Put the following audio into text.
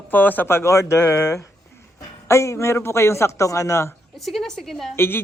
Po sa pag-order. Ay, meron po kayong saktong ano. Sige na, sige na.